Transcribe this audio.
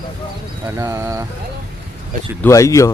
અને સીધું આવી ગયો.